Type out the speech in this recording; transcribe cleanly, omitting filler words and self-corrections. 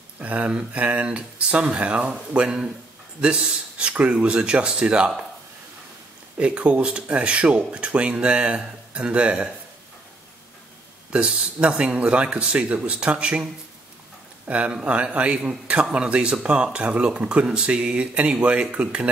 And somehow when this screw was adjusted up, it caused a short between there and there. There's nothing that I could see that was touching. I even cut one of these apart to have a look and couldn't see any way it could connect.